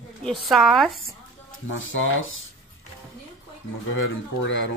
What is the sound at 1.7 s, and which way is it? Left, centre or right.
Speech, left.